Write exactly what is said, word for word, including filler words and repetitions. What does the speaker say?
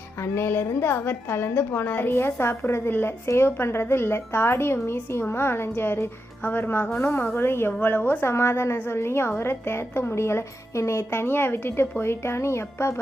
அன்னையிலிருந்து அவர் தளர்ந்து போனார். சரியா சாப்பிட்றதில்ல, சேவ் பண்ணுறது இல்லை, தாடியும் மீசையுமா அலைஞ்சாரு. அவர் மகனும் மகளும் எவ்வளவோ சமாதானம் சொல்லியும் அவரை தேத்த முடியலை. என்னைய தனியாக விட்டுட்டு போயிட்டான்னு எப்போ.